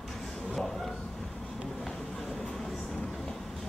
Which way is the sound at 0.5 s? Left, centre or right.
Centre.